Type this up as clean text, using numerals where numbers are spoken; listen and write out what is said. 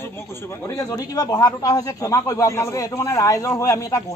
গতিকে যদি কিবা বঢ়া দুটা হৈছে ক্ষমা কৰিব আপোনালোকে। এইটো মানে ৰাইজৰ হৈ আমি এটা।